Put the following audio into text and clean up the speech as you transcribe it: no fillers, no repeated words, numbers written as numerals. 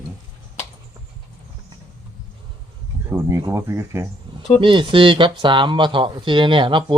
สูตรนี้ก็บ่ผิดจักเทื่อ ชุด มี 4 กับ 3 ว่าเถาะที่แน่ๆ เนาะปู